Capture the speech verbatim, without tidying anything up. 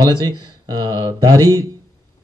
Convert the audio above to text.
मलाई चाहिँ दारी।